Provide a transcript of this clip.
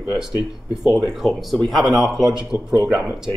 University before they come. So we have an archaeological programme that takes